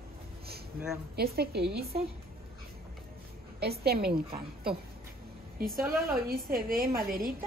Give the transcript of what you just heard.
Vean. Este que hice, este me encantó. Y solo lo hice de maderita.